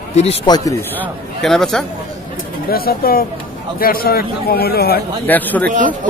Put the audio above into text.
30-35। কেনা বেচা? বেচা তো 150 একটু কম হলেও হয়। 150 একটু।